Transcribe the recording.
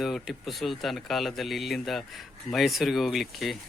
ಟಿಪ್ಪು ಸುಲ್ತಾನ್ ಕಾಲದಲ್ಲಿ ಇಲ್ಲಿಂದ ಮೈಸೂರಿಗೆ ಹೋಗಲಿಕ್ಕೆ.